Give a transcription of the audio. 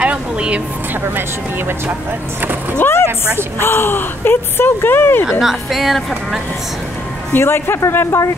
I don't believe peppermint should be with chocolate. What? Like I'm brushing my teeth. It's so good. I'm not a fan of peppermint. You like peppermint bark?